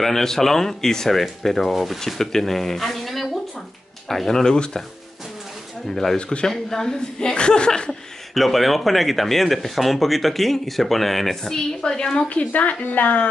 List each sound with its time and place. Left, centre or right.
0.0 s speech: centre
2.0 s speech: centre
5.9 s speech: centre
6.1 s a woman's voice: left
6.4 s a woman's voice: centre
8.4 s speech: centre
12.3 s speech: left